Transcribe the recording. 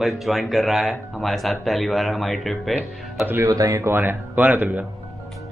Join कर रहा है हमारे साथ पहली बार हमारी ट्रिप पे। अतुल भी बताएंगे कौन है, कौन है अतुल भैया?